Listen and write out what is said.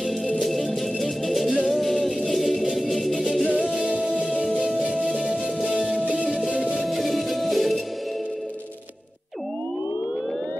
Love, love.